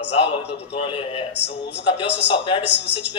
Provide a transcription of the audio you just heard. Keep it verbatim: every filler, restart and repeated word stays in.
As aulas do doutor ali, é, são, o usucapião você só perde se você tiver.